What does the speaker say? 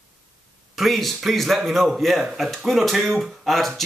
Please, please let me know. Yeah, at gwynotube@